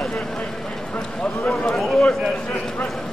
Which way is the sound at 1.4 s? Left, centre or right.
Centre.